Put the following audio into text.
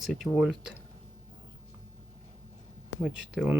Вольт. Бачите, воно.